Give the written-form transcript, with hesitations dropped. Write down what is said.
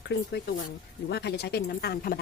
ครึ่งถ้วยตวง หรือว่าใครจะใช้เป็นน้ำตาลธรรมดา